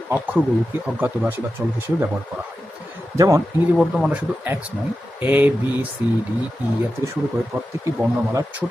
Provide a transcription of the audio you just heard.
অক্ষরগুলোকে অজ্ঞাত রাশি বা চলক হিসেবে ব্যবহার করা হয়। যেমন ইংরেজি বর্ণমালা শুধু এক্স নয়, A B C D E F থেকে শুরু করে প্রত্যেকটি বর্ণমালার ছোট।